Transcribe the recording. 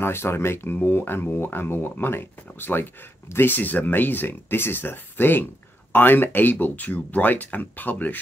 I started making more and more and more money. I was like, this is amazing. This is the thing. I'm able to write and publish.